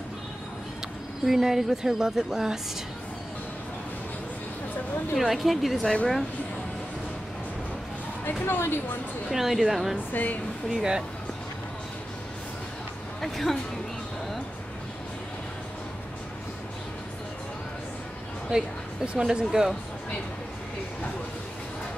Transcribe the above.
Reunited with her love at last. You know, I can't do this eyebrow. I can only do one too. I can only do that one. Same. What do you got? I can't do either. Like, this one doesn't go.